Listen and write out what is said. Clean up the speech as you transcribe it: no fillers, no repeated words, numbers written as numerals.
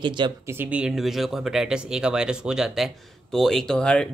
कि जब किसी भी इंडिविजुअल को हेपेटाइटिस ए का वायरस हो जाता है तो एक तो हर